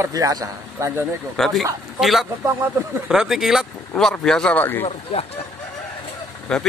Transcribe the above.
Biasa, lanjut niku. Berarti kilat luar biasa, Pak nggih. Luar biasa. Berarti.